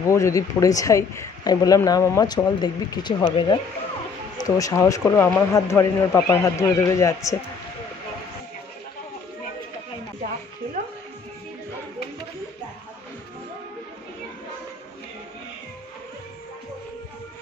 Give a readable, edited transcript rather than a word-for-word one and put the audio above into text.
যদি পড়ে যাই। আমি বললাম না মামা চল, দেখবি কিছু হবে না। তো সাহস করে আমার হাত ধরেনি, ওর পাপার হাত ধরে ধরে যাচ্ছে।